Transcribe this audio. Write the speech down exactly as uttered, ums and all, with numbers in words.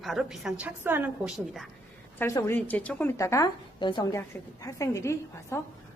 바로 비상 착수하는 곳입니다. 자, 그래서 우리 이제 조금 있다가 연성대 학생, 학생들이 와서.